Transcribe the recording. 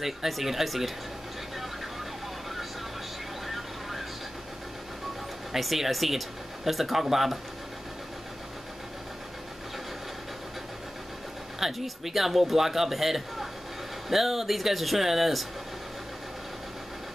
I see it, I see it. I see it, I see it. There's the Cargobob. Ah, jeez, we got a roadblock up ahead. No, these guys are shooting at us.